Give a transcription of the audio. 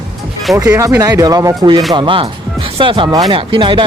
โอเคครับพี่ไนท์เดี๋ยวเรามาคุยกันก่อนว่า Z300เนี่ยพี่ไนท์ได้